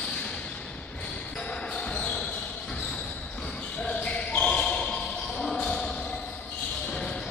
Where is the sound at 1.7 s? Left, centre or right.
Centre.